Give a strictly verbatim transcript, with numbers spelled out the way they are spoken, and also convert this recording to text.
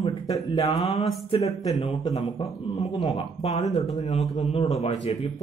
വിട്ടിട്ട് ലാസ്റ്റിലത്തെ നോട്ട് നമുക്ക് നമുക്ക് നോക്കാം. അപ്പോൾ ആദ്യം തൊട്ട് നമുക്ക് ഒന്നുകൂടെ വായിച്ച് കേൾപ്പിക്കാം.